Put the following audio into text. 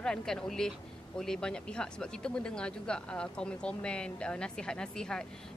Oleh banyak pihak sebab kita mendengar juga komen-komen, nasihat-nasihat.